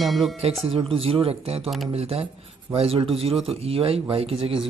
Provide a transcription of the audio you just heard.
हम लोग x equal to 0 रखते हैं तो हमें मिलता है y equal to 0, तो EY, y की जगह।